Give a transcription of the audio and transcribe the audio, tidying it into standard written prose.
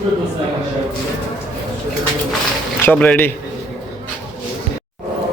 সব রেডি।